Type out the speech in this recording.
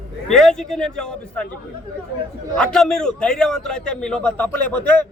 పేజీకి నేను జవాబిస్తాను చెప్పి. అట్లా మీరు ధైర్యవంతులు అయితే మీ లోపల తప్పు లేకపోతే.